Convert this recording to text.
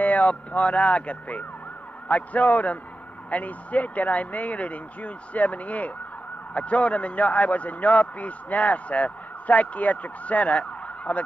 Male pornography. I told him, and he said that I made it in June 78. I told him I was in Northeast NASA Psychiatric Center. I'm a